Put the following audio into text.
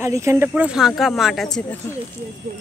আর এখানটা পুরো ফাঁকা মাঠ আছে দেখো।